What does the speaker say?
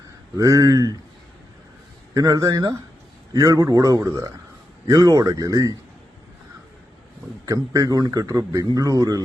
ಲೇ, ಏನು ಹೇಳ್ದೆ ನೀನ? ಹೇಳ್ಬಿಟ್ಟು ಓಡೋಗ್ಬಿಡ್ದೆ. ಎಲ್ಗೋ ಓಡೋಗ್ಲಿ ಲೇ? ಕೆಂಪೇಗೌಡ ಕಟ್ಟರು ಬೆಂಗಳೂರಲ್ಲಿ.